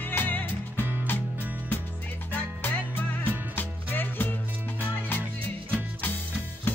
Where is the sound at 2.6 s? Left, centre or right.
Left.